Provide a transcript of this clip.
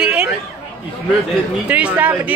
Ich möchte nicht Three star.